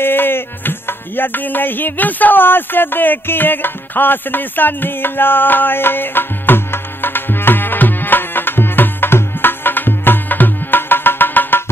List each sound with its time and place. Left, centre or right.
0.0 s music: left